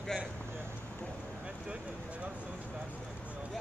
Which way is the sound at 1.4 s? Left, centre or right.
Right.